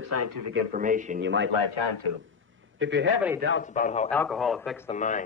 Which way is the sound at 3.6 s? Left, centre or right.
Left.